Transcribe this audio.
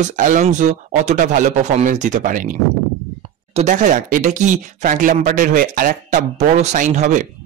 Alonso অতটা ভালো performance দিতে পারেনি। তো দেখা যাক এটা কি ফ্র্যাঙ্ক ল্যাম্পার্ডের হয়ে আর একটা বড় সাইন হবে।